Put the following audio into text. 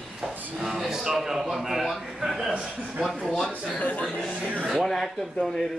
Stuck up on that. 1 for 1. 1 for 1. One active donated.